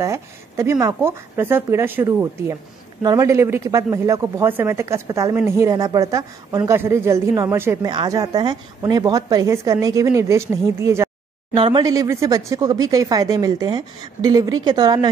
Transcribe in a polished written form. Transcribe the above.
है, तभी माँ को प्रसव पीड़ा शुरू होती है। नॉर्मल डिलीवरी के बाद महिला को बहुत समय तक अस्पताल में नहीं रहना पड़ता, उनका शरीर जल्द ही नॉर्मल शेप में आ जाता है। उन्हें बहुत परहेज करने के भी निर्देश नहीं दिए जाते। नॉर्मल डिलीवरी से बच्चे को भी कई फायदे मिलते हैं। डिलीवरी के दौरान।